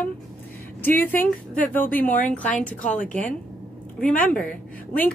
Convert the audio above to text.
Do you think that they'll be more inclined to call again? Remember, link